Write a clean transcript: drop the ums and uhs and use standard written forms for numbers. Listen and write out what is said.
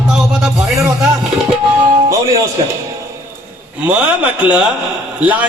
उभा फॉरेनर होता. माऊली नमस्कार. मग म्हटलं.